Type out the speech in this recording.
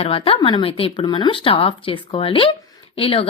తర్వాత మనమైతే ఇప్పుడు మనం స్టవ్ ఆఫ్ చేసుకోవాలి. ఈలోగా.